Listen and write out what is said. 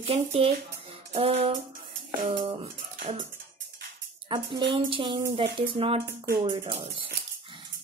You can take a plain chain that is not gold also.